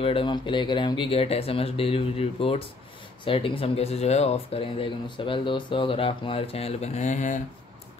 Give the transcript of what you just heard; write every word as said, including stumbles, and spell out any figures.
Video में आपके लेकर आए कि get S M S delivery reports settings हम कैसे जो है ऑफ करें। लेकिन उससे पहले दोस्तों, अगर आप हमारे चैनल पर नए हैं।